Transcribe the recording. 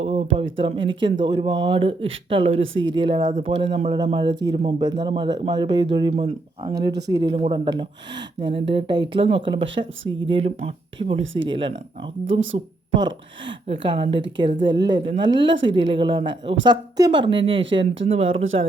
പവിത്രം എനിക്കെന്തോ ഒരുപാട് ഇഷ്ടമുള്ള ഒരു സീരിയലാണ്. അതുപോലെ നമ്മളുടെ മഴ തീരും മുമ്പ്, എന്താണ് മഴ പെയ്തൊഴിയും അങ്ങനെ ഒരു സീരിയലും കൂടെ ഉണ്ടല്ലോ. ഞാൻ എന്റെ ടൈറ്റിൽ നോക്കണം. പക്ഷേ സീരിയലും അടിപൊളി സീരിയലാണ്, അതും സൂപ്പർ, കാണാണ്ടിരിക്കരുത് എല്ലാവരും. നല്ല സീരിയലുകളാണ്. സത്യം പറഞ്ഞു കഴിഞ്ഞാൽ ഏഷ്യാനെറ്റിൽ നിന്ന് വേറൊരു ചാനൽ.